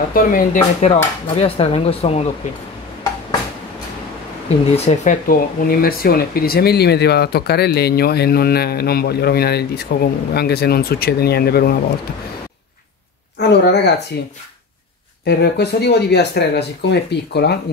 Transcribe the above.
Attualmente metterò la piastrella in questo modo qui, quindi se effettuo un'immersione più di 6 mm vado a toccare il legno e non voglio rovinare il disco comunque, anche se non succede niente per una volta. Allora ragazzi, per questo tipo di piastrella, siccome è piccola,